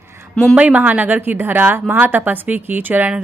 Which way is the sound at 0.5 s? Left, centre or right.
Right.